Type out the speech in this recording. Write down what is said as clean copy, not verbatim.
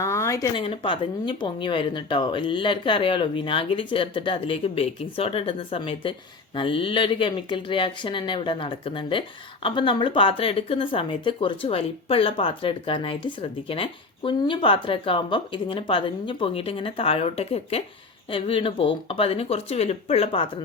നന്നായിട്ട് തന്നെ ഇങ്ങനെ പതഞ്ഞ് പൊങ്ങി വരുന്നു കേട്ടോ. എല്ലാവർക്കും അറിയാമല്ലോ, വിനാഗിരി ചേർത്തിട്ട് അതിലേക്ക് ബേക്കിംഗ് സോഡ ഇടുന്ന സമയത്ത് നല്ലൊരു കെമിക്കൽ റിയാക്ഷൻ തന്നെ ഇവിടെ നടക്കുന്നുണ്ട്. അപ്പം നമ്മൾ പാത്രം എടുക്കുന്ന സമയത്ത് കുറച്ച് വലിപ്പമുള്ള പാത്രം എടുക്കാനായിട്ട് ശ്രദ്ധിക്കണേ. കുഞ്ഞു പാത്രമൊക്കെ ആകുമ്പം ഇതിങ്ങനെ പതഞ്ഞ് പൊങ്ങിയിട്ട് ഇങ്ങനെ താഴോട്ടേക്കൊക്കെ വീണ് പോവും. അപ്പോൾ അതിന് കുറച്ച് വലിപ്പമുള്ള പാത്രം.